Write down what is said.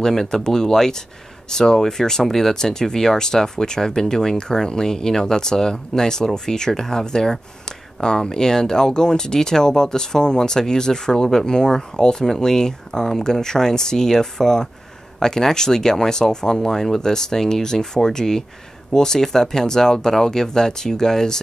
Limit the blue light. So if you're somebody that's into VR stuff, which I've been doing currently, you know, that's a nice little feature to have there. And I'll go into detail about this phone once I've used it for a little bit more. Ultimately, I'm going to try and see if I can actually get myself online with this thing using 4G. We'll see if that pans out, but I'll give that to you guys.